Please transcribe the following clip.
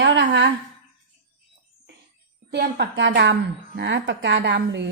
นะคะ เตรียมปากกาดำนะปากกาดำหรื